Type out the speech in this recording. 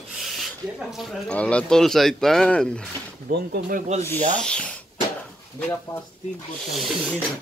Ala tol, shaitan. Bong को मैं बोल दिया, मेरा पास तीन बोतल है।